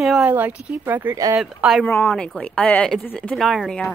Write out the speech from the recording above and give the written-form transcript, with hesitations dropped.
I like to keep record of, ironically, it's an irony.